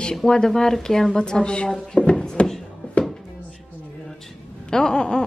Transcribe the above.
Ładowarki albo coś. Ładowarki albo coś. O, będą się poniewierać. O, o, o.